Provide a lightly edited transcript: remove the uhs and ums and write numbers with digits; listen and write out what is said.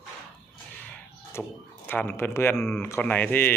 ทุกท่านเพื่อนๆ คนไหนที่